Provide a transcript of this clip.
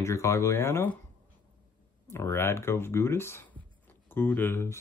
Andrew Cogliano, Radko Gudas.